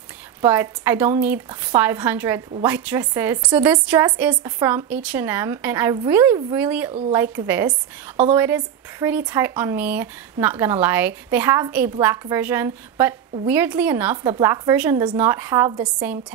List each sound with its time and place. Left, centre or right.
0.4 s a woman's voice: centre
6.9 s a woman's voice: right
7.2 s a woman's voice: centre